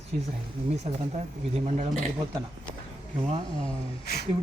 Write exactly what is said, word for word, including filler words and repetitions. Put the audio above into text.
चीज राहील. मी साधारणतः विधिमंडळामध्ये बोलताना किंवा अ, तेवढी.